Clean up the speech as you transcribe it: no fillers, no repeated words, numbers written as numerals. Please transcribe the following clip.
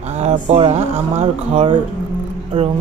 পৰা আমাৰ ঘৰ।